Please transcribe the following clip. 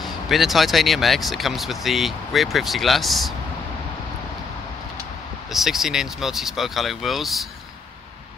Being the Titanium X, it comes with the rear privacy glass, the 16-inch multi-spoke alloy wheels,